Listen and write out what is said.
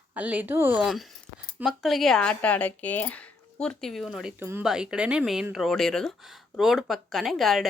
ಅಲ್ಲಿದು ಮಕ್ಕಳಿಗೆ ಆಟ ಆಡೋಕ್ಕೆ ಪೂರ್ತಿ ವ್ಯೂ ನೋಡಿ ತುಂಬ. ಈ ಕಡೆನೇ ಮೇನ್ ರೋಡ್ ಇರೋದು, ರೋಡ್ ಪಕ್ಕನೇ ಗಾರ್ಡನ್.